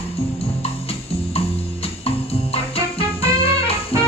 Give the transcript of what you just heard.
(no speech)